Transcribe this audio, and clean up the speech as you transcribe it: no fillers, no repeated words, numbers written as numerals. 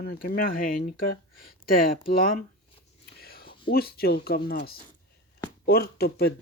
М'ягенька, тепла. Устілка в нас ортопедична.